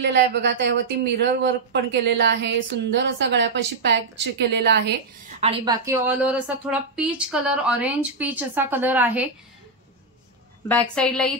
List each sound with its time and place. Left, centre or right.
0.0 s speech: right
5.4 s a woman's voice: centre
10.7 s a woman's voice: centre